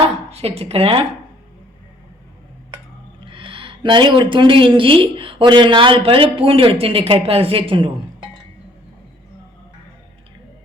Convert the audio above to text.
சேர்த்துக்கிறேன். மாதிரி ஒரு துண்டு இஞ்சி, ஒரு 4 பல் பூண்டு எடுத்துட்டு கைப்பாக சேர்த்துடுவோம்.